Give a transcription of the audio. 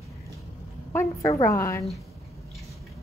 One for Ron.